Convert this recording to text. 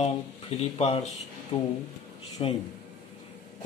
Flippers to swim.